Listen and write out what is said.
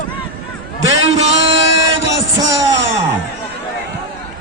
দৌড়াও বাদশা।